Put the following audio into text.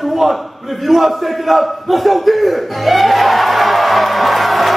You want, but if you want to shake it up, let's go get it!